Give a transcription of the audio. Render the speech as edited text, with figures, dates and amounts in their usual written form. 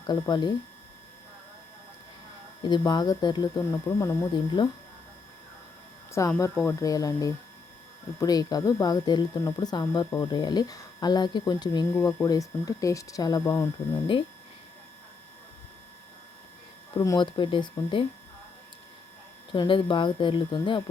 కలపాలి. ఇది బాగా తెరులుతున్నప్పుడు మనము దీంట్లో సాంబార్ పౌడర్ వేయాలండి. ఇప్పుడే కాదు, బాగా తెరులుతున్నప్పుడు సాంబార్ పౌడర్ వేయాలి. అలాగే కొంచెం ఇంగువ కూడా వేసుకుంటే టేస్ట్ చాలా బాగుంటుందండి. ఇప్పుడు మూత పెట్టేసుకుంటే చూడండి, అది బాగా తెరులుతుంది. అప్పుడు.